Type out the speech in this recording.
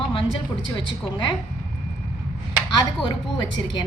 மஞ்சள் பிடிச்சி வச்சுக்கோங்க. அதுக்கு ஒரு பூ வச்சுருக்கேன்.